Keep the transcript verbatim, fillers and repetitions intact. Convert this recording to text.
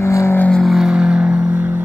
(no speech)